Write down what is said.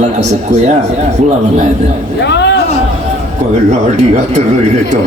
আল্লাহর কাছে কইয়া পোলা বানায় দেন। কয় লাডি হাতে লইলে তো।